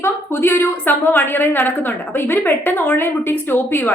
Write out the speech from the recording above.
ഇപ്പം പുതിയൊരു സംഭവം അണിയറയിൽ നടക്കുന്നുണ്ട്. അപ്പൊ ഇവർ പെട്ടെന്ന് online boutique stop ചെയ്യുക.